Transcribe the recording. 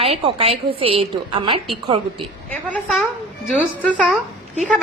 তাইৰ ককায়েক হৈছে এইটো আমাৰ তীখৰ গুটি। এইফালে চাওঁ, জুচটো চাওঁ, কি খাবা?